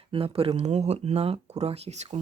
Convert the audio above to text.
На перемогу на Курахівському.